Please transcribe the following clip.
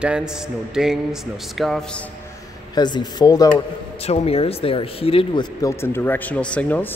Dents, no dings, no scuffs. Has the fold-out tow mirrors. They are heated with built-in directional signals.